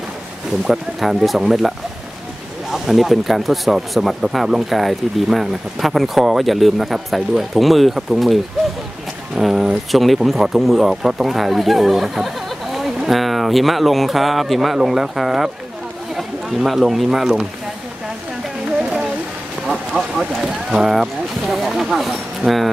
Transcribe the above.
ผมก็ทานไป2 เม็ดละ อันนี้เป็นการทดสอบสมรรถภาพร่างกายที่ดีมากนะครับผ้าพันคอก็อย่าลืมนะครับใส่ด้วยถุงมือครับถุงมือ ช่วงนี้ผมถอดถุงมือออกเพราะต้องถ่ายวิดีโอนะครับ หิมะลงครับหิมะลงแล้วครับ หิมะลงหิมะลง ครับ